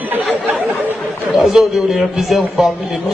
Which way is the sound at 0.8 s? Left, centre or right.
Right.